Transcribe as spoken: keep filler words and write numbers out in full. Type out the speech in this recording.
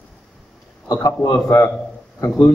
A couple of uh, conclusions.